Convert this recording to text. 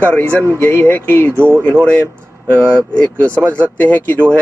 का रीज़न यही है कि जो इन्होंने एक समझ सकते हैं कि जो है।